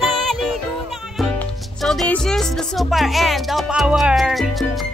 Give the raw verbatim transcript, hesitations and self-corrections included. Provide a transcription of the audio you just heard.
Naligo na kayo. So this is the super end of our.